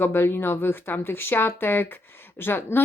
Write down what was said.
Gobelinowych tamtych siatek, no.